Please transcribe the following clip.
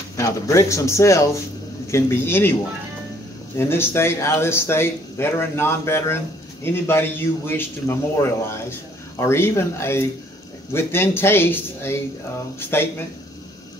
Now the bricks themselves can be anyone in this state, out of this state, veteran, non-veteran, anybody you wish to memorialize, or even a, within taste, a statement.